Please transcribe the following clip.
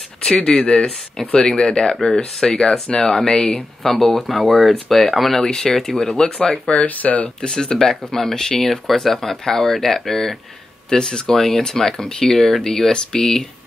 to do this, including the adapters, so you guys know I may fumble with my words, but I'm gonna at least share with you what it looks like first. So this is the back of my machine. Of course, I have my power adapter. This is going into my computer, the USB.